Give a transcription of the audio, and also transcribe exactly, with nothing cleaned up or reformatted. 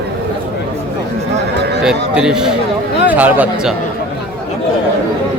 তেত্রিশ, ষাঁড় বাচ্চা।